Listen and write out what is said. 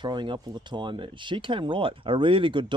Throwing up all the time. She came right. A really good